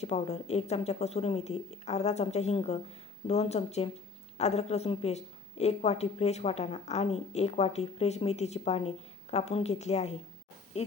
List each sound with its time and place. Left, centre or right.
0.0 s a woman's voice: left